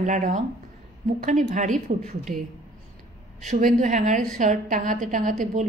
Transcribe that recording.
রং, মুখখানি ভারী ফুটফুটে। শুভেন্দু হ্যাঙ্গারের শার্ট টাঙাতে টাঙাতে বলল,